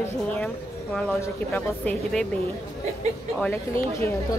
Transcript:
Uma loja aqui pra vocês de bebê. Olha que lindinha. Tô